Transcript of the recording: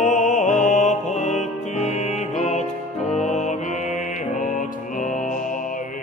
Polttivat tuomiot lain.